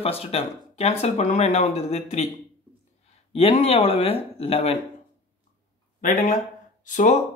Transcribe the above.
First term cancel பண்ணோம்னா என்ன வந்துடுது? 3. என் எவ்வளவு? 11. ரைட்டுங்களா? ஸோ